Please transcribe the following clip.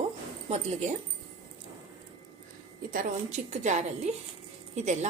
ಮೊದಲಿಗೆ ಈ ಥರ ಒಂದು ಚಿಕ್ಕ ಜಾರಲ್ಲಿ ಇದೆಲ್ಲ.